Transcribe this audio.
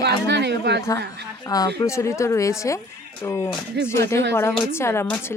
এমন একটা প্রথা প্রচলিত রয়েছে, তো সেইটাই করা হচ্ছে। আর আমার ছেলে।